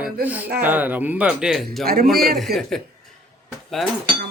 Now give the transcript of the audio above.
வந்து நல்லா ரொம்ப அப்படியே அருமையாக இருக்கு.